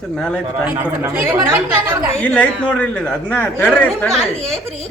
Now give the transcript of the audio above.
ಮ್ಯಾಲ ಐತಿ ಟೈಮ್. ಇಲ್ಲಿ ಐತ್ ನೋಡ್ರಿ, ಇಲ್ಲಿ ಅದನ್ನ ತಡ್ರಿ ತಡ್ರಿ. ಐತ್ರಿ.